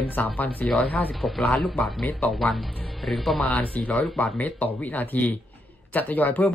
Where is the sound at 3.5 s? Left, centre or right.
Left.